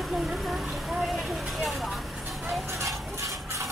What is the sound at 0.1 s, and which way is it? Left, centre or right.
Vehicle, centre.